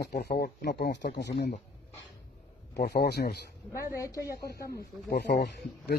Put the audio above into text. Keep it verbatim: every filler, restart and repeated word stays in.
Por favor, no podemos estar consumiendo. Por favor, señores. Va, de hecho ya cortamos desde hace Por favor. rato. De